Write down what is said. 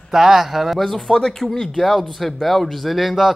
Guitarra, né? Mas o foda é que o Miguel dos Rebeldes, ele ainda